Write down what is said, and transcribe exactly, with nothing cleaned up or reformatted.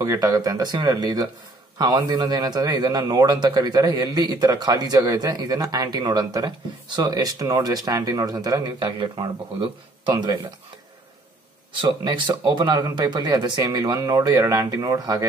Propagate ಆಗುತ್ತೆ ಅಂತ. Similarly ಇದು ಹಾ ಒಂದು ಇನ್ನೊಂದು ಏನಂತಂದ್ರೆ ಇದನ್ನ ನೋಡ್ ಅಂತ ಕರೀತಾರೆ. ಎಲ್ಲಿ ಈ ತರ ಖಾಲಿ ಜಾಗ ಇದೆ ಇದನ್ನ ಆಂಟಿ ನೋಡ್ ಅಂತಾರೆ. ಸೊ ಎಷ್ಟು ನೋಡ್ಸ್ ಎಷ್ಟು ಆಂಟಿ ನೋಡ್ಸ್ ಅಂತೆಲ್ಲ ನೀವು ಕ್ಯಾಲ್ಕುಲೇಟ್ ಮಾಡಬಹುದು, ತೊಂದರೆ ಇಲ್ಲ. So next open organ pipe ಅಲ್ಲಿ ಅದೇ ಸೇಮ್, ಇಲ್ಲಿ ಒನ್ ನೋಡ್ ಎರಡು ಆಂಟಿ ನೋಡ್ ಹಾಗೆ.